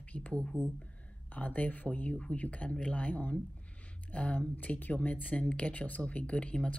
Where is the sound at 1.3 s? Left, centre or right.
Left.